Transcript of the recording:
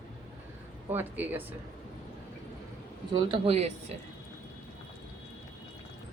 ও আটকে গেছে, ঝোলটা হয়ে এসছে।